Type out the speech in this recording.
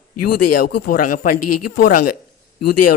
யூதேயாவுக்கு போகிறாங்க, பண்டிகைக்கு போகிறாங்க. யூதேயாவில்.